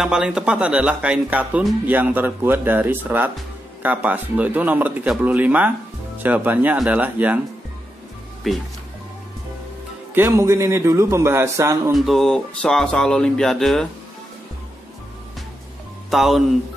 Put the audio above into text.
Yang paling tepat adalah kain katun yang terbuat dari serat kapas. Untuk itu nomor 35 jawabannya adalah yang B. Oke, mungkin ini dulu pembahasan untuk soal-soal Olimpiade tahun